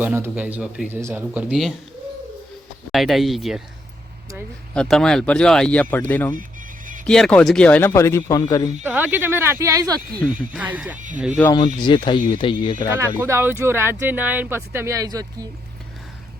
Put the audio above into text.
હતું guys, fridge ચાલુ કરી દઈએ. લાઈટ આવી ગઈ ઘેર. અત્યારમાં હેલ્પર જેવા આવી ગયા ફટ દઈને. કે યાર ખોજ કહેવાય ને ફરીથી ફોન કરીને. હા, કે તમે રાતે આવી છો કી આવી જા. એ તો આમ જે થઈ ગયું એ થઈ ગયું એક રાત. કાલ આખો દાડો જો રાત જઈ ના આવે ને પછી તમે આવી જો કી.